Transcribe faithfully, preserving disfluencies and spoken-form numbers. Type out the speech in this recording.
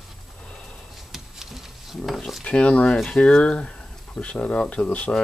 And there's a pin right here. Push that out to the side.